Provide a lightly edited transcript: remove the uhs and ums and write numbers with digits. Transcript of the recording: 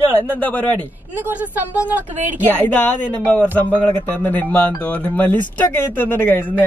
ഇന്നെന്താ പരിപാടി? ഇന്ന് കുറച്ച് സംഭവങ്ങളൊക്കെ മേടിക്കാം. ഇതാദ്യം നമ്മ കുറച്ച് സംഭവങ്ങളൊക്കെ തന്നിട്ട് ഇമ്മാന്ന് തോന്നുന്നു. ഇമ്മ ലിസ്റ്റൊക്കെ തന്നിട്ട് ഗൈസ്.